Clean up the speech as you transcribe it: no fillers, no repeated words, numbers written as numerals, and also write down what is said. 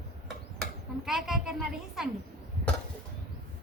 पण काय काय करणार आहे हे सांगितलं.